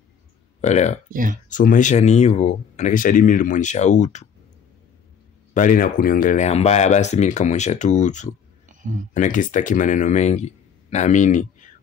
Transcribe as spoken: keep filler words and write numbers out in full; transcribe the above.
Uelewa? Yeah. So maisha ni hivyo. Manake Shadi mimi nilimuonyesha utu, bali na kuniongelea mbaya, basi mimi nikamwonyesha tu utu. Mm. Manake sitaki maneno mengi, naamini.